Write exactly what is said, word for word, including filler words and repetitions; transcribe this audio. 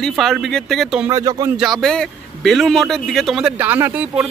Fire brigade থেকে তোমরা যখন যাবে বেলুড় মঠের দিকে, তোমাদের ডান হাতেই পড়বে।